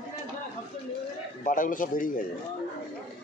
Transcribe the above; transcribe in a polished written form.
বাটাগুলো সব বেরিয়ে গেছে।